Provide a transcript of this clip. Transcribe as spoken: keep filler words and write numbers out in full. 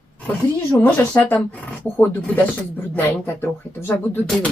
Подріжу, може, ще там по ходу буде щось брудненьке трохи, то вже буду дивитися.